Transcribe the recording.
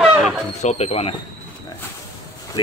Đây, xốp đây các bạn này. Đấy.